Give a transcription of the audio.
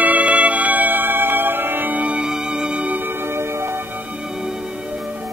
(no speech)